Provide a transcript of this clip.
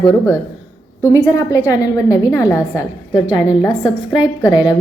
बरोबर तुम्ही जर आपल्या चॅनलवर नवीन आला असाल तर चॅनलला सबस्क्राईब करायला.